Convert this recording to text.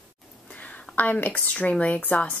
I'm extremely exhausted.